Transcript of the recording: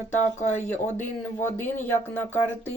Так й один в один, як на картині.